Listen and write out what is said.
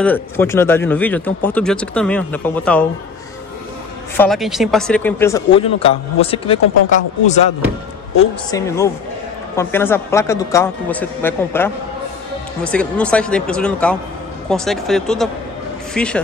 Continuidade no vídeo, tem um porta-objetos aqui também, ó, dá pra botar algo. Falar que a gente tem parceria com a empresa Olho no Carro. Você que vai comprar um carro usado ou seminovo, com apenas a placa do carro que você vai comprar, você no site da empresa Olho no Carro consegue fazer toda a ficha.